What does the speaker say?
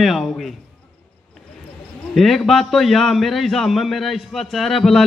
आओगे। एक बात तो या मेरे हिसाब में मेरा इस पर चेहरा भला।